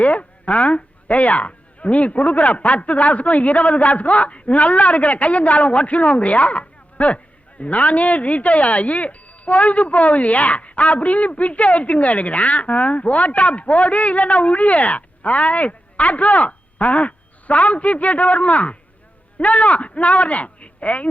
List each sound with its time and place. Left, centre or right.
0.0 s speech: left